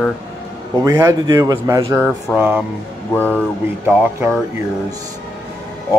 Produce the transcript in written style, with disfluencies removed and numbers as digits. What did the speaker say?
What we had to do was measure from where we docked our ears.